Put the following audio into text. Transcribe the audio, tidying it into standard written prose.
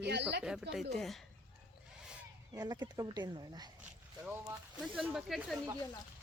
Papaya ಬಿಟ್ಟೈತೆ. ಎಲ್ಲ ಕಿತ್ಕೊಬಿಟ್ಟು ಏನು ಮಾಡೋಣ? ಮತ್ತೊಂದು ಬಕೆಟ್ ತಂದಿದೆಯಲ್ಲ.